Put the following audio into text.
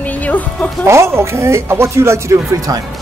Me, you. Oh, okay. And what do you like to do in free time?